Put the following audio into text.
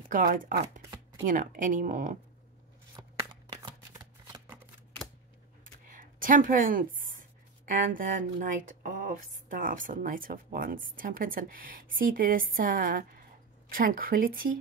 Guard up, you know, anymore. Temperance and the Knight of Staffs or Knight of Wands. Temperance, and see this tranquility.